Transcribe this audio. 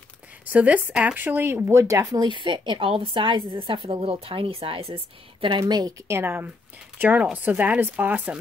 So this actually would definitely fit in all the sizes except for the little tiny sizes that I make in journals. So that is awesome.